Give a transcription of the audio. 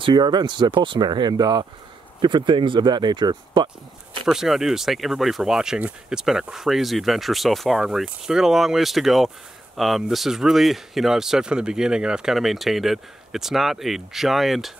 See our events as I post them there, and different things of that nature. But first thing I do is thank everybody for watching. It's been a crazy adventure so far, and we still got a long ways to go. This is really, you know, I've said from the beginning, and I've kind of maintained it, it's not a giant